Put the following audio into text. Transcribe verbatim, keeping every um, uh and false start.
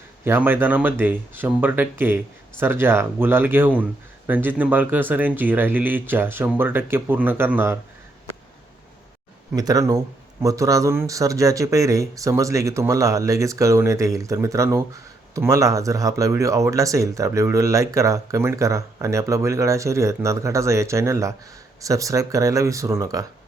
या मैदानामध्ये शंभर टक्के सर्जा गुलाल घेऊन रणजित निंबाळकर सर यांची राहिलेली इच्छा शंभर टक्के पूर्ण करणार. मित्रांनो, मथुर अजून सर्जाचे पैरे समजले की तुम्हाला लगेच कळवण्यात येईल. तर मित्रांनो, तुम्हाला जर हा आपला व्हिडिओ आवडला असेल तर आपल्या व्हिडिओला लाईक करा, कमेंट करा आणि आपला बैलगाडा शर्यत नादघाटाचा या चॅनलला सबस्क्राईब करायला विसरू नका.